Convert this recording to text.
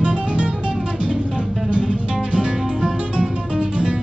(no speech)